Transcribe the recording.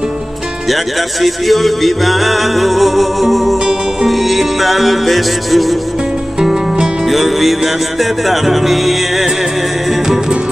Ya casi te he olvidado y tal vez tú me olvidaste también.